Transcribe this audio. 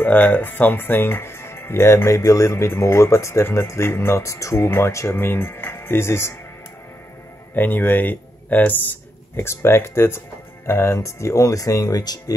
something, yeah, maybe a little bit more, but definitely not too much. I mean, this is anyway as expected, and the only thing which